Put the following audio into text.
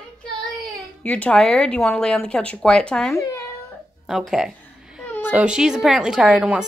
You're tired? You want to lay on the couch for quiet time? Yeah. Okay. So she's apparently tired and wants